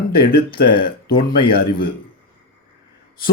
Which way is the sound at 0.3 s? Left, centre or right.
Left.